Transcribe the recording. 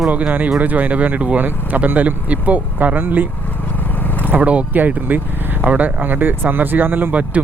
Vlog ഞാൻ ഇവിടെ വെച്ച് വൈൻഡപ്പ് വേണ്ടിയിട്ട് പോവാണ്. അപ്പോൾ എന്തായാലും ഇപ്പോൾ കറന്റ്ലി അവിടെ ഓക്കെ ആയിട്ടുണ്ട്. അവിടെ അങ്ങോട്ട് സന്ദർശിക്കാനെല്ലാം പറ്റും.